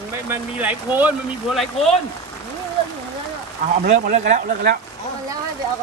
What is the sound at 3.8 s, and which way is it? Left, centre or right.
Speech, centre.